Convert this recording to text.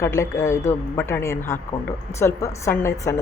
ಇದು ಬಟಾಣಿಯನ್ನು ಹಾಕ್ಕೊಂಡು ಸ್ವಲ್ಪ ಸಣ್ಣ ಸಣ್ಣ.